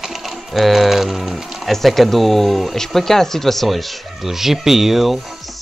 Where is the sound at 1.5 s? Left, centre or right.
Centre.